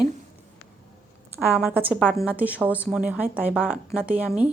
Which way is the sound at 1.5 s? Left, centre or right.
Centre.